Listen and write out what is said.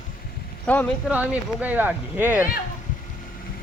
તો મિત્રો, અમે પુગાવ્યા ઘેર.